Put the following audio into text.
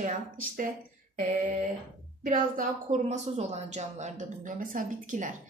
İşte biraz daha korumasız olan canlılarda bulunuyor. Mesela bitkiler.